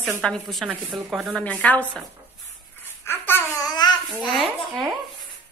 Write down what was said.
Você não tá me puxando aqui pelo cordão da minha calça? É? É?